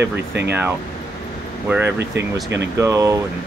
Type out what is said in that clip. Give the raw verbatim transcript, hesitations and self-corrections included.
Everything out, where everything was gonna go and